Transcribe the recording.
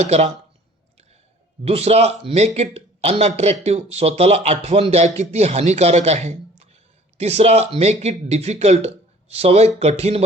करा. दुसरा, make it unattractive. स्वतःला आठवण द्या की ती हानिकारक आहे. तिसरा, make it difficult. सवय कठीण.